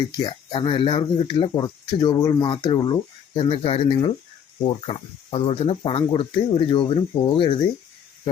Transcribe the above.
കാരണം എല്ലാവർക്കും കിട്ടില്ല, കുറച്ച് ജോബുകൾ മാത്രമേ ഉള്ളൂ എന്ന കാര്യം നിങ്ങൾ ഓർക്കണം. അതുപോലെ തന്നെ പണം കൊടുത്ത് ഒരു ജോബിനും പോകരുത്.